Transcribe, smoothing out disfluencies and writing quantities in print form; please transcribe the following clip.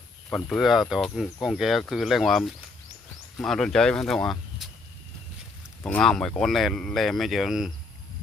ปั่นเพื่อแต่ว่าของแกคือแรงว่า มาโดนใจมันแต่ว่า ต้องงามไว้ก่อนแล่แล่ไม่เจอ